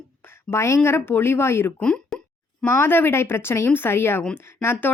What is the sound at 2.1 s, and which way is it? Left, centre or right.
Plop, centre.